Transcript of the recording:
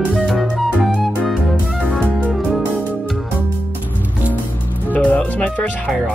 So that was my first Hyrox.